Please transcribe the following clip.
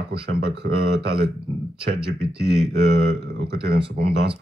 Še, ampak tale ChatGPT, o katerem se bomo danes.